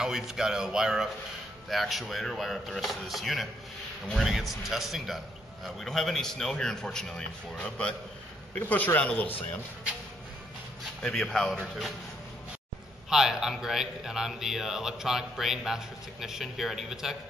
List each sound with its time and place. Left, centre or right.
0.0 s a man's voice: centre
8.5 s speech: left
11.0 s speech: centre
11.5 s speech: centre
13.1 s speech: centre